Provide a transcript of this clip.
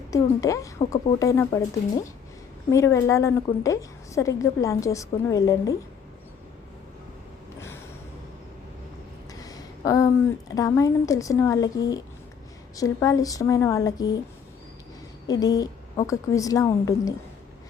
ఉంటే ఒక పూటైనా పడుతుంది. మీరు వెళ్ళాలనుకుంటే సరిగ్గా ప్లాన్ చేసుకుని వెళ్ళండి. రామాయణం తెలిసిన వాళ్ళకి, శిల్పాలు ఇష్టమైన వాళ్ళకి ఇది ఒక క్విజ్లా ఉంటుంది.